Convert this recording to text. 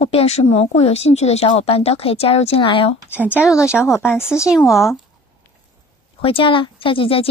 或辨识蘑菇有兴趣的小伙伴都可以加入进来哦。想加入的小伙伴私信我哦。回家了，下期再见。